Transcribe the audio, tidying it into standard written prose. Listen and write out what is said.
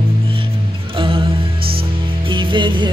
Us, even if.